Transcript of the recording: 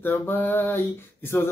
Bye. This was.